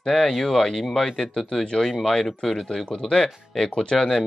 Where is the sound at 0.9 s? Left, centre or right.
Centre.